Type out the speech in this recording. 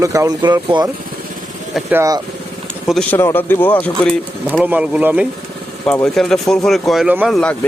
Count করার পর একটা প্রতিষ্ঠানে অর্ডার দিব, আশা করি ভালো মালগুলো আমি পাবো। এখানে একটা 4-4 কয়েল আমার লাগবে।